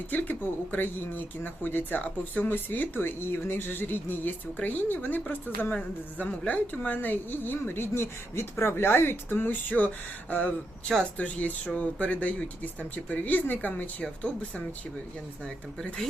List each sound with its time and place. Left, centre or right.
0.1 s speech: left
14.0 s speech: left